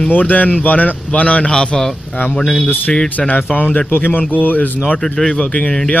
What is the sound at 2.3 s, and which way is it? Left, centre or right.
Speech, left.